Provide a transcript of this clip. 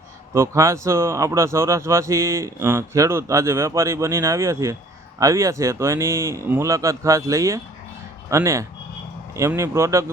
તો ખાસ આપણા સૌરાષ્ટ્રવાસી ખેડૂત આજે વેપારી બનીને આવ્યા છે, તો એની મુલાકાત ખાસ લઈએ અને એમની પ્રોડક્ટ.